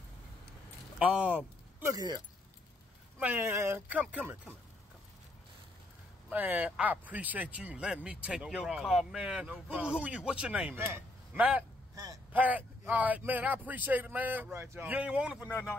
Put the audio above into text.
Look here. Man, come here, come here. Man, I appreciate you letting me take your car, man. No problem. Who you? What's your name, man? Matt? Pat. Pat? Yeah. All right, man, I appreciate it, man. All right, y'all. You ain't want it for nothing.